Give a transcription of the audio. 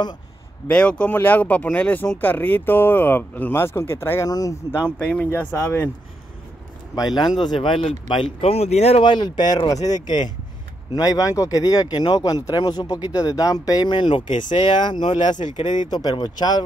Veo cómo le hago para ponerles un carrito, más con que traigan un down payment, ya saben. Bailando se baila el baile, como dinero baila el perro, así de que no hay banco que diga que no cuando traemos un poquito de down payment, lo que sea, no le hace el crédito, pero